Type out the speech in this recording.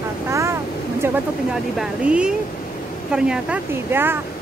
Jakarta, mencoba untuk tinggal di Bali, ternyata tidak.